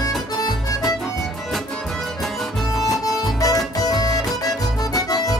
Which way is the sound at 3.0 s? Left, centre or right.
Left.